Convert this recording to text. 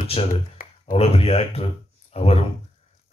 நடிச்சார். அவ்வளோ பெரிய ஆக்டர் அவரும்.